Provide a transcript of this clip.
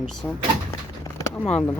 Amma.